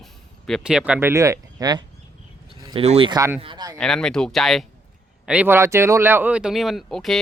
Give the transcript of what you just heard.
เปรียบเทียบกันไปเรื่อยใช่ไหม ไปดูอีกคันไอ้นั้นไม่ถูกใจ อันนี้พอเราเจอรถแล้วเอ้ยตรงนี้มันโอเค